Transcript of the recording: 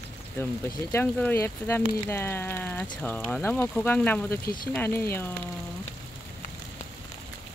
눈부실 정도로 예쁘답니다. 저 너머 고광나무도 빛이 나네요.